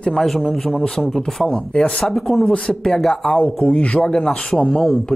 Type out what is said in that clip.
Ter mais ou menos uma noção do que eu tô falando. Sabe quando você pega álcool e joga na sua mão, por